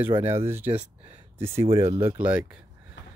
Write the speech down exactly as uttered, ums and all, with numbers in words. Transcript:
Right now, this is just to see what it'll look like.